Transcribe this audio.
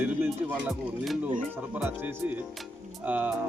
నిర్మించి వాళ్లకు నీళ్లు సరఫరా చేసి.